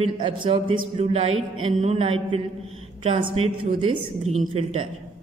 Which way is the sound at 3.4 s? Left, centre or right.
Right.